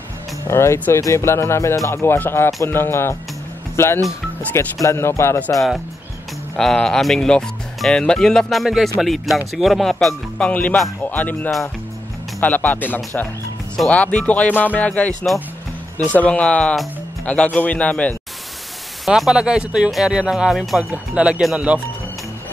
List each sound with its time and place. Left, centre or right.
0.5 s speech: left
2.1 s speech: left
6.5 s speech: centre
10.5 s speech: left
19.0 s speech: centre
20.9 s speech: right